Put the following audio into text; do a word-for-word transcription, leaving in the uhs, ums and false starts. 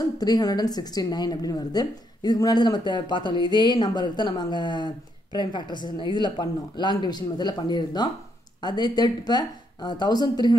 Three hundred and sixty nine அப்படின்னு வருது. இதுக்கு முன்னாடி நம்ம பார்த்தோம், இதே நம்பருக்கு தான் நம்ம அங்கே ப்ரைம் ஃபேக்டரைசேஷன் இதில் பண்ணோம், லாங் டிவிஷன் மெத்தடில் பண்ணியிருந்தோம். அதே தேர்ட் இப்போ தௌசண்ட் த்ரீ.